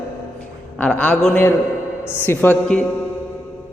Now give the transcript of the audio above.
আর আগুনের সিফাত কি?